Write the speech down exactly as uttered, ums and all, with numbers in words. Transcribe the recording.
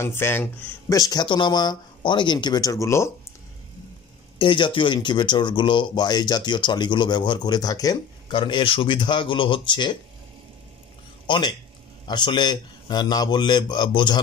ফ্যাং, বেশ খ্যাতনামা অনেক ইনকিউবেটরগুলো এই জাতীয় ইনকিউবেটরগুলো বা এই জাতীয় ট্রলিগুলো ব্যবহার করে থাকেন, কারণ এর সুবিধাগুলো হচ্ছে অনেক। আসলে না বললে বোঝানো।